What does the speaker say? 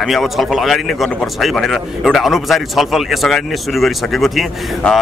हामी अब छलफल अगाडि नै गर्नुपर्छ है भनेर एउटा अनौपचारिक छलफल यस अगाडि नै सुरु गरिसकेको थिएँ।